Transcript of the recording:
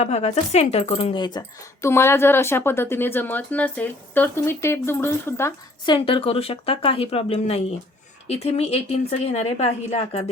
भागाचा सेंटर करून घ्यायचा. तुम्हाला जर अशा पद्धतीने जमत नसेल तर तुम्ही टेप दुमडून सुद्धा सेंटर करू शकता, काही प्रॉब्लेम नाही आहे. इथे मी 1 इंच घेणार आहे बाहीला आकार.